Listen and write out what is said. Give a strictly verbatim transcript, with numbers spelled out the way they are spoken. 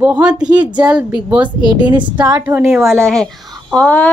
बहुत ही जल्द big boss eighteen start होने वाला है और।